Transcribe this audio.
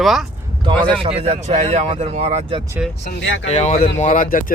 তো আমাদের সাথে যাচ্ছে, এই যে আমাদের মহারাজ যাচ্ছে, এই আমাদের মহারাজ যাচ্ছে।